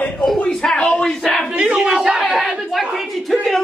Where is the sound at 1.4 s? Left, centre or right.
Centre.